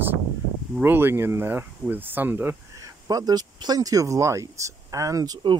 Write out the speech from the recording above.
Rolling in there with thunder, but there's plenty of light, and